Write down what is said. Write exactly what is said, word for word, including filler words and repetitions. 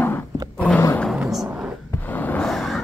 Oh my goodness.